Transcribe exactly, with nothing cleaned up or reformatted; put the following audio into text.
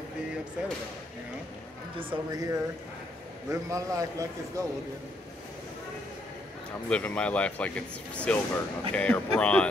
Be upset about, you know? I'm just over here living my life like it's gold. I'm living my life like it's silver, okay, or bronze.